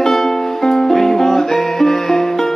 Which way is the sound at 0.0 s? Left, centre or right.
Centre.